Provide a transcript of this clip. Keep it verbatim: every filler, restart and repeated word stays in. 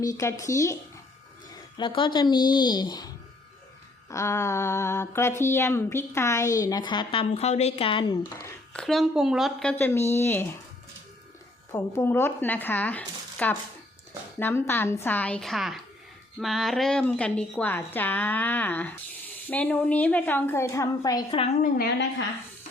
มีกะทิ แล้วก็จะมี กระเทียมพริกไทยนะคะตำเข้าด้วยกัน เครื่องปรุงรสก็จะมี ผงปรุงรสนะคะ กับ น้ำตาลทรายค่ะ มาเริ่มกันดีกว่าจ้า เมนูนี้ใบตองเคยทำไปครั้งหนึ่งแล้วนะคะ